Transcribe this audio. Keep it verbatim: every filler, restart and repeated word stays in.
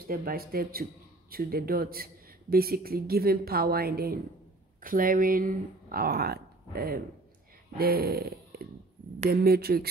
Step by step to, to the dot, basically giving power and then clearing our um, the the matrix.